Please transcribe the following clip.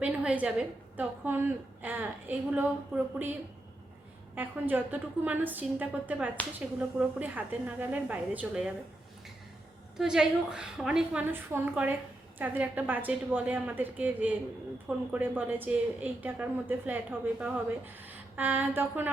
Open হয়ে যাবে, তখন এগুলো পুরোপুরি এখন যতটুকু মানুষ চিন্তা করতে পারছে সেগুলো পুরোপুরি হাতের নাগালের বাইরে চলে যাবে। তো যাই হোক, অনেক মানুষ ফোন করে, তাদের একটা বাজেট বলে আমাদেরকে, যে ফোন করে বলে যে এই টাকার মধ্যে ফ্ল্যাট হবে বা হবে, তখন।